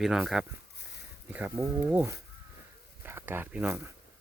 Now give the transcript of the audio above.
พี่น้องครับ นี่ครับโอ้ ผักกาดพี่น้อง